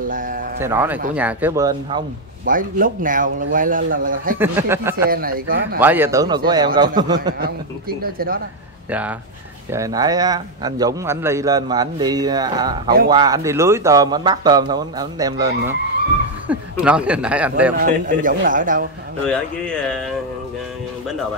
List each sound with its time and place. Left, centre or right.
0.1 s a sound: right
0.6 s a man's voice: centre
2.4 s a man's voice: right
4.4 s a man's voice: centre
5.1 s a man's voice: right
5.8 s a man's voice: centre
8.0 s a man's voice: right
9.7 s a man's voice: centre
16.5 s a man's voice: centre
17.7 s a man's voice: right
19.2 s a man's voice: centre